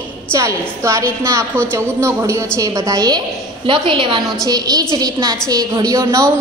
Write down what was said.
40. તો આ રીતના આખો 14નો ઘડિયો છે એ બધાએ લખી લેવાનો છે. એ જ રીતના છે ઘડિયો 9.